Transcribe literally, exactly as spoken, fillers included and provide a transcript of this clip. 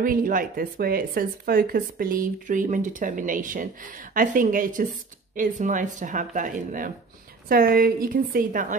I really like this where it says focus, believe, dream and determination. I think it just is nice to have that in there. So you can see that I